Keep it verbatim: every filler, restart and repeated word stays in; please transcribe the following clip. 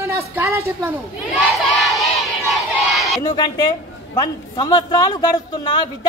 స్కాలర్షిప్లను ఎందుకంటే వన్ సంవత్సరాలు గడుస్తున్న విద్యా.